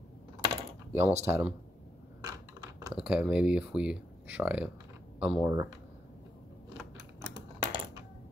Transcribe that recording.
We almost had him. Okay, maybe if we try a more...